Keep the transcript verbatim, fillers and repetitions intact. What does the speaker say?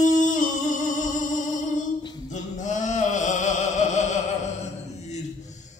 The night.